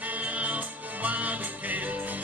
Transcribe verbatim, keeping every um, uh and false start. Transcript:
Now while you can.